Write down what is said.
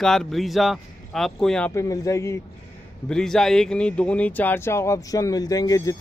Car Brezza आपको यहाँ पे मिल जाएगी। ब्रीजा एक नहीं, दो नहीं, चार चार ऑप्शन मिल जाएंगे।